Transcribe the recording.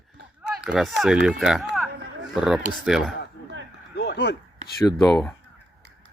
Красилівка пропустила. Чудово.